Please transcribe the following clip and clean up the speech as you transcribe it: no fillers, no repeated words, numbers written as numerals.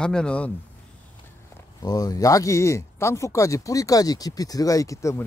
하면은 약이 땅속까지 뿌리까지 깊이 들어가 있기 때문에.